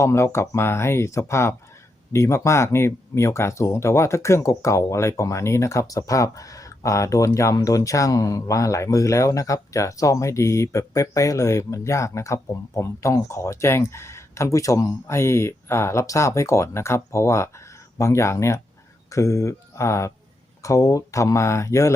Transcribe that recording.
อมแล้วกลับมาให้สภาพ ดีมากๆนี่มีโอกาสสูง แต่ว่าถ้าเครื่องเก่าๆอะไรประมาณนี้นะครับ สภาพ โดนยำโดนช่างมาหลายมือแล้วนะครับ จะซ่อมให้ดีแบบเป๊ะๆเลยมันยากนะครับ ผมต้องขอแจ้งท่านผู้ชมให้รับทราบไว้ก่อนนะครับ เพราะว่าบางอย่างเนี่ย คือ เขาทำมาเยอะ